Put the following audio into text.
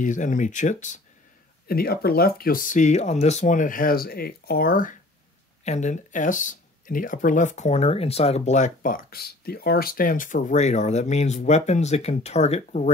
These enemy chits. In the upper left, you'll see on this one it has a R and an S in the upper left corner inside a black box. The R stands for radar. That means weapons that can target